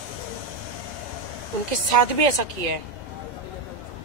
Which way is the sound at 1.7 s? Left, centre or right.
Right.